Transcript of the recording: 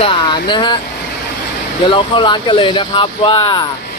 สานนะฮะ เดี๋ยวเราเข้าร้านกันเลยนะครับว่า